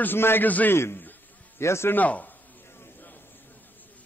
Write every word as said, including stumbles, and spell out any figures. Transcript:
Magazine. Yes or no?